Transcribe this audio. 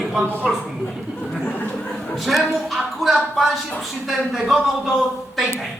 Pan po polsku mówi. Czemu akurat pan się przytentegował do tej?